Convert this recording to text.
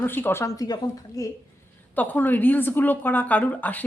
মানসিক অশান্তি যখন থাকে তখন ওই রিলসগুলো করা কারুর আসে।